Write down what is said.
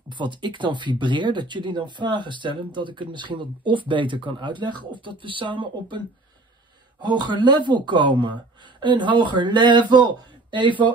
Op wat ik dan vibreer, dat jullie dan vragen stellen, dat ik het misschien wat of beter kan uitleggen, of dat we samen op een hoger level komen. Een hoger level. Even.